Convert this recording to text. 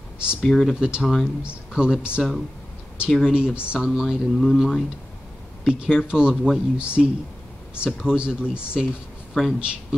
Spirit of the Times, Calypso, Tyranny of Sunlight and Moonlight, Be Careful of What You See, supposedly safe French.